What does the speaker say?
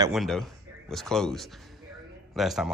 That window was closed last time.